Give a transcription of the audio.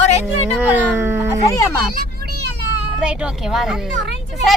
ஒரு என்ஜாய் போலாம். சரியாம்மா? ரைட், ஓகே, வாரேன்.